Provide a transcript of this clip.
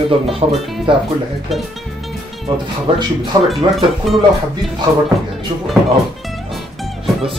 نقدر نحرك البتاع في كل حتة، ما بتتحركش، بيتحرك المكتب كله لو حبيت تتحركه يعني. شوفوا اهو، عشان بس.